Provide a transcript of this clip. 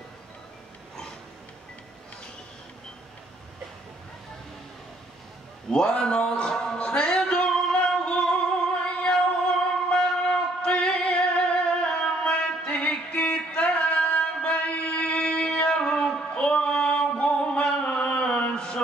ونخرج له يوم القيامة كتابا يلقاه.